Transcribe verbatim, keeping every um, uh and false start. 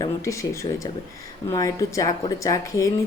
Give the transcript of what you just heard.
মোটামুটি শেষ হয়ে যাবে। মা একটু চা করে চা খেয়ে নিচ্ছে।